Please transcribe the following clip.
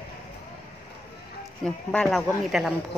เนี่ยบ้านเราก็มีแต่ลำโพ